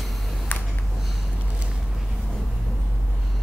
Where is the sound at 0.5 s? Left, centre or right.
Left.